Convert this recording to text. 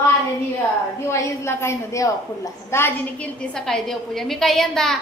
वाऱ्याने दिवा इजला काय ना देवा फुलला. दाजीने केलती सकाळी देवपूजा. मी काय यंदा.